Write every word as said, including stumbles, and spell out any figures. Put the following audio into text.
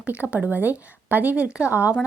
சமர்ப்பிக்கப்படுவதை பதிவிற்கு ஆவண.